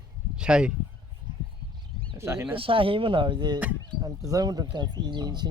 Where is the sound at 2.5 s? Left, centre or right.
Right.